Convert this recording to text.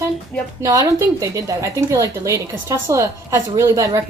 Yep. No, I don't think they did that. I think they like delayed it because Tesla has a really bad reputation.